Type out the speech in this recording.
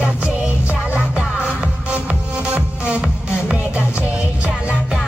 제일 잘 나가. 내가 제일 잘 나가.